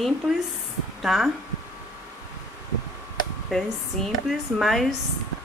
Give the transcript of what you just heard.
Simples, tá? Bem simples, mas